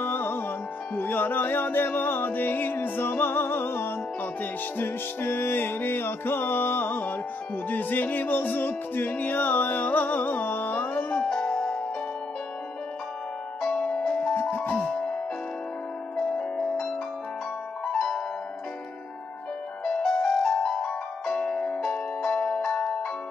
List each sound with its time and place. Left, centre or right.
0.0 s music: left
4.2 s music: left
13.7 s music: centre
14.3 s music: left
16.2 s music: centre
17.9 s keyboard: centre
19.8 s music: centre
21.4 s music: left